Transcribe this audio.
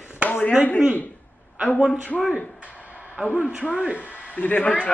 Oh, snake meat. I want try. I want try. You never try.